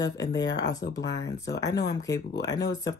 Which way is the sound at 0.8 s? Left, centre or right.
Left.